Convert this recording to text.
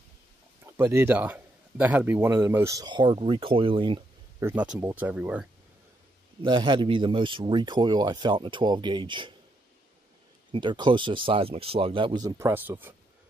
But it that had to be one of the most hard recoiling. There's nuts and bolts everywhere. That had to be the most recoil I felt in a 12 gauge. They're close to a seismic slug. That was impressive.